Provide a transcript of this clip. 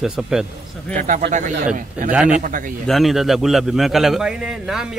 સફેદ. ચટાપટા કહીએ અમે. જાની દાદા ગુલાબી. મેં કાલે ભાઈને નામ.